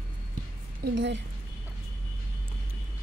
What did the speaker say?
इधर।